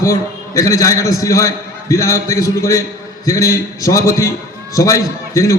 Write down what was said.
তারপর এখানে জায়গাটা স্থির হয়, বিধায়ক থেকে শুরু করে সেখানে সভাপতি সবাই যেখানে।